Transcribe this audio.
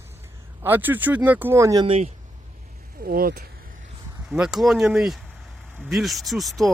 А чуть-чуть наклонений. От. Наклонений більш в цю сторону.